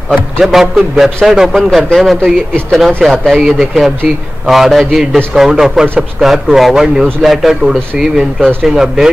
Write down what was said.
अब जब आप कोई वेबसाइट ओपन करते हैं ना तो ये इस तरह से आता है। ये देखें अब जी आ रहा है जी discount offer, subscribe to our newsletter to receive interesting update।